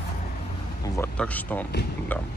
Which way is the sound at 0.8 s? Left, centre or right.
Centre.